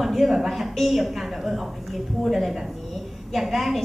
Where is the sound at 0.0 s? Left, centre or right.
Centre.